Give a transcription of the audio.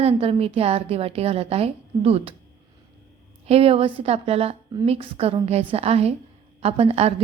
नंतर मी इथे अर्धी वाटी घालत आहे दूध. हे व्यवस्थित आपल्याला मिक्स करून घ्यायचं आहे. आपण अर्धी